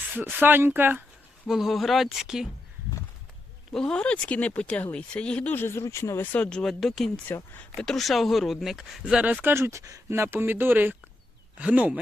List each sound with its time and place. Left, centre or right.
0.1 s speech: right
1.5 s speech: centre
3.7 s speech: centre; by 6.2 s left
6.3 s speech: centre
7.3 s speech: left
7.8 s speech: centre
9.1 s speech: centre
9.4 s speech: right
9.8 s speech: right
10.2 s speech: right